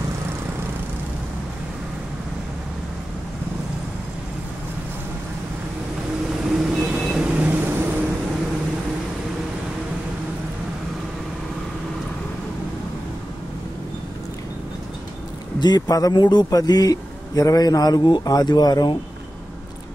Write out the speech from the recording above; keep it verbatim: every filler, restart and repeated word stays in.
The పదమూడు పది ఇరవై నాలుగు ఆదివారం.